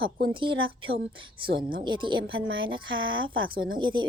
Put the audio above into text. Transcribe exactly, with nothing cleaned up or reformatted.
ขอบคุณที่รับชมสวนน้อง เอ ที เอ็ม พันไม้นะคะ ฝากสวนน้อง เอ ที